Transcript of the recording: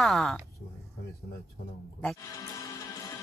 하면서 나 전화 온 거.